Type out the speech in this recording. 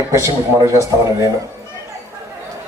చెప్పేసి మీకు మనవి చేస్తామని నేను.